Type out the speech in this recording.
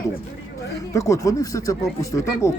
Так от, вони все це пропустили. Там було.